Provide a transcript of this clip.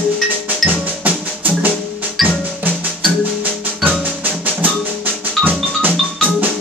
(no speech)